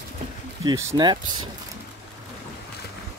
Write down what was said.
A few snaps.